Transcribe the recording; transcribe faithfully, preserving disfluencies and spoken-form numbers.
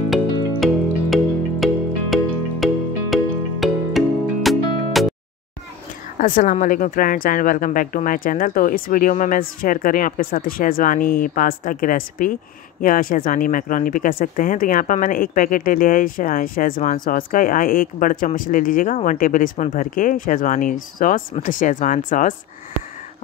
अस्सलाम वालेकुम friends and welcome back to my channel। तो इस वीडियो में मैं शेयर कर रही हूँ आपके साथ शेज़वानी पास्ता की रेसिपी या शेज़वानी मैक्रोनी भी कह सकते हैं। तो यहाँ पर मैंने एक पैकेट ले लिया है शेज़वान सॉस का, एक बड़ा चम्मच ले लीजिएगा, one table spoon भर के शेज़वानी सॉस मतलब शेज़वान सॉस।